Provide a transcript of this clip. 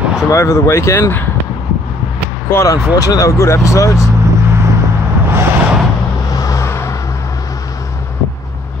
From over the weekend. Quite unfortunate, they were good episodes.